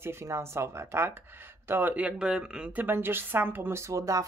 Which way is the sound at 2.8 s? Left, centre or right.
Right.